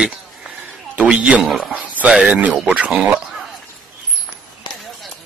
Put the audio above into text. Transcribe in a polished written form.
都硬了，再也扭不成了。